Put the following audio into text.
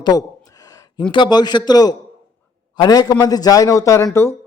ఇంకా భవిష్యత్తులో అనేక మంది జాయిన్ అవుతారంటూ.